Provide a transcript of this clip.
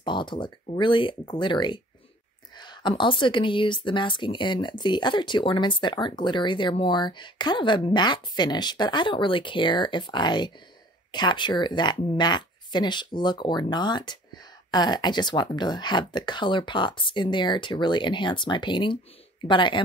Ball to look really glittery. I'm also going to use the masking in the other two ornaments that aren't glittery. They're more kind of a matte finish, but I don't really care if I capture that matte finish look or not. I just want them to have the color pops in there to really enhance my painting. But I am